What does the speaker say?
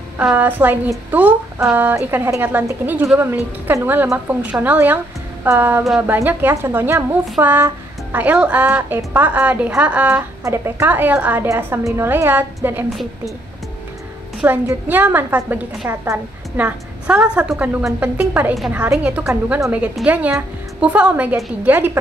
Selain itu, ikan herring Atlantik ini juga memiliki kandungan lemak fungsional yang banyak ya, contohnya MUFA, ALA, EPA, DHA, ada PKL, ada asam linoleat, dan MCT. Selanjutnya, manfaat bagi kesehatan. Nah, salah satu kandungan penting pada ikan haring yaitu kandungan omega 3-nya. PUFA omega 3.